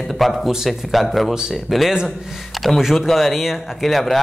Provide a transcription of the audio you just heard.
Do Papo Curso Certificado para você, beleza? Tamo junto, galerinha. Aquele abraço.